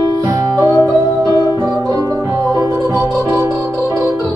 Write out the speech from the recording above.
(no speech)